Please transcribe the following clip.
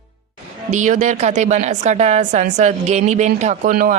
દિયોદર ખાતે બનાસકાંઠા સાંસદ ગેનીબેન ઠાકોરનો.